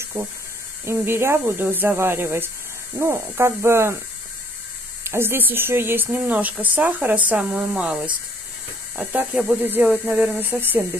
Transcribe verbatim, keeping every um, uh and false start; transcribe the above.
Имбиря буду заваривать. Ну, как бы здесь еще есть немножко сахара, самую малость. А так я буду делать, наверное, совсем без.